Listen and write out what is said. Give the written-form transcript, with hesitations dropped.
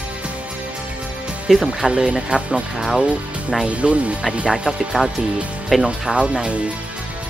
ที่สำคัญเลยนะครับรองเท้าในรุ่น Adidas 99G เป็นรองเท้าใน